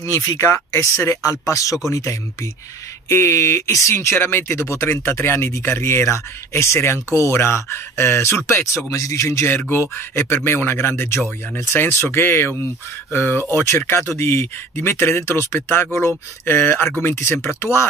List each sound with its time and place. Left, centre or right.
0.0 s speech: left
1.2 s speech: left
8.9 s speech: left
9.9 s speech: left